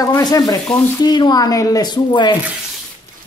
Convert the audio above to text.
Come sempre continua nelle sue